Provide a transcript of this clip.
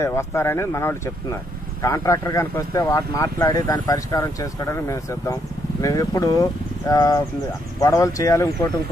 వస్తారని మన వాళ్ళు చెప్తున్నారు. కాంట్రాక్టర్ కనుక వస్తే వాటి మాట్లాడి దాన్ని పరిష్కారం చేసుకోవడానికి మేము సిద్ధం. మేము ఎప్పుడు గొడవలు చేయాలి ఇంకోటి.